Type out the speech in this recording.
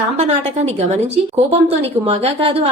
సాంబ నాటకాన్ని గమనించి కోపంతో నీకు మగ కాదు.